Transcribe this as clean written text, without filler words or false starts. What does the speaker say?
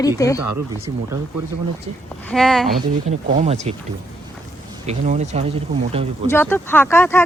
এখানে তো আরো বেশি মোটা হয়ে পড়েছে মনে হচ্ছে। হ্যাঁ, আমাদের এখানে কম আছে একটু, এখানে মনে হচ্ছে আরো যেরকম মোটা হয়ে পড়েছে। যত ফাঁকা।